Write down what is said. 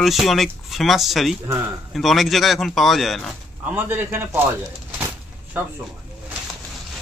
বেনারসি অনেক ফেমাস শাড়ি, হ্যাঁ, কিন্তু অনেক জায়গায় এখন পাওয়া যায় না। আমাদের এখানে পাওয়া যায় সব সময়।